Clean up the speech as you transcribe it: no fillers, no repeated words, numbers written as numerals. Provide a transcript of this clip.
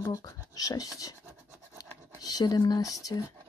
Obok 6, 17.